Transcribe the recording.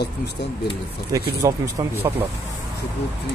260тан берилет. 260тан сатылат. Бул.